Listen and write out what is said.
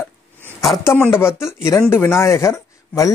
அர்த்த மண்டபத்தில் 2 விநாயகர், வள்ளி.